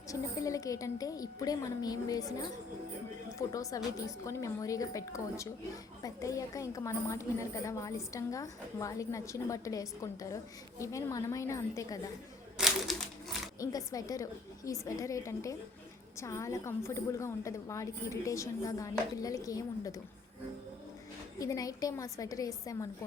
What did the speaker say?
చిన్నపిల్లలకి ఏంటంటే ఇప్పుడే మనం ఏం వేసినా ఫొటోస్ అవి తీసుకొని మెమొరీగా పెట్టుకోవచ్చు. పెద్దయ్యాక ఇంకా మన మాట వినరు కదా, వాళ్ళ ఇష్టంగా వాళ్ళకి నచ్చిన బట్టలు వేసుకుంటారు. ఈవెన్ మనమైనా అంతే కదా. ఇంకా స్వెటరు, ఈ స్వెటర్ ఏంటంటే చాలా కంఫర్టబుల్గా ఉంటుంది, వాడికి ఇరిటేషన్గా కానీ పిల్లలకి ఏమి ఉండదు. ఇది నైట్ టైం ఆ స్వెటర్ వేసామనుకో.